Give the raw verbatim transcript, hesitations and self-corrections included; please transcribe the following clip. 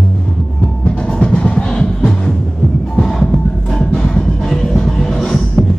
(no speech)